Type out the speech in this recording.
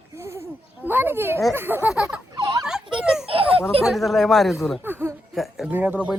म्हण की. ए, परत म्हणली तर लय मारेल तुला. मी काय तुला बैल.